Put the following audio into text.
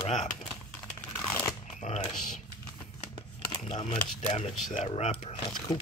Wrap. Nice. Not much damage to that wrapper. That's cool.